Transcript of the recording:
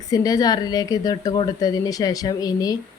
മിക്സിന്റെ ജാറിലേക്ക് ഇതിട്ട് കൊടുത്തതിന് ശേഷം ഇനി